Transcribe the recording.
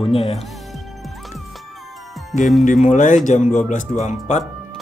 Ya. Game dimulai jam 12.24.